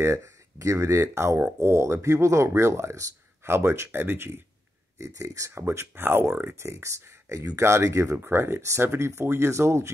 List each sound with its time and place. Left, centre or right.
0.0 s speech: right
4.9 s speech: right
5.5 s speech: right